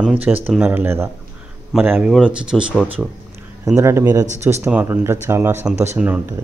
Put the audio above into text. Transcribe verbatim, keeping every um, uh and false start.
పనులు చేస్తున్నారా లేదా మరి అవి కూడా వచ్చి చూసుకోవచ్చు. ఎందుకంటే మీరు వచ్చి చూస్తే మాత్రం చాలా సంతోషంగా ఉంటుంది.